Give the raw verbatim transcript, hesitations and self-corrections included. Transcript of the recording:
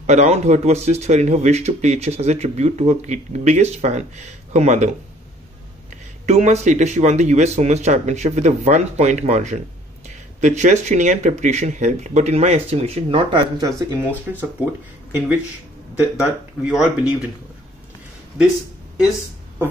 Around her to assist her in her wish to play chess as a tribute to her biggest fan, her mother. Two months later, she won the U S Women's Championship with a one-point margin. The chess training and preparation helped, but in my estimation, not as much as the emotional support in which th- that we all believed in her. This is a